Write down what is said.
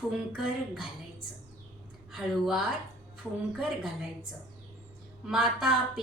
फुंकर घालायचं, हळुवार फुंकर घालायचं. माता.